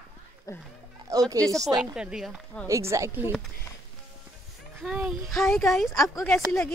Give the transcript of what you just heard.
Okay, disappoint कर दिया। हाँ। Exactly. Hi guys, आपको कैसी लगी?